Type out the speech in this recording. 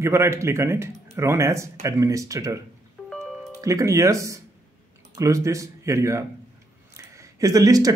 Give a right click on it, run as administrator. Click on yes, close this. Here you have. Here's the list of